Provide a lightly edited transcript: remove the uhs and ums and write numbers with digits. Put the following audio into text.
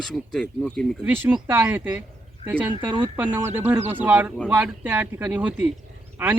विषमुक्त आहेत, no chemical. विषमुक्त आहे ते. त्याच्यानंतर उत्पन्नामध्ये भरघोस वाढ त्या ठिकाणी होती आणि.